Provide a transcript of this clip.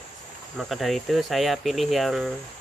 Maka dari itu saya pilih yang